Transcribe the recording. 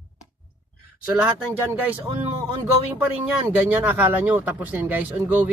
So lahat ng dyan guys, ongoing pa rin yan. Ganyan akala nyo, tapos yan guys, ongoing.